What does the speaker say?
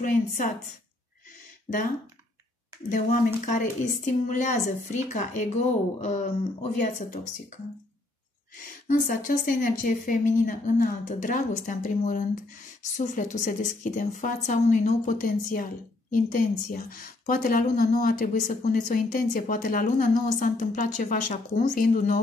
Influențat, da? De oameni care îi stimulează frica, ego, o viață toxică. Însă această energie feminină înaltă, dragostea în primul rând, sufletul se deschide în fața unui nou potențial, intenția. Poate la luna nouă ar trebui să puneți o intenție, poate la luna nouă s-a întâmplat ceva și acum, fiind un nou